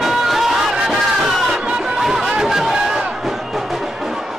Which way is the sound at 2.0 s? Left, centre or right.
Centre.